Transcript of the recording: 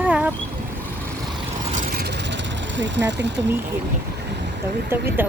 Up. Wait natin tumigil. Tawid-tawid daw.